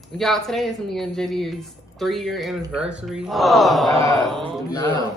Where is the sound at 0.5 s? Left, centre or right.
Centre.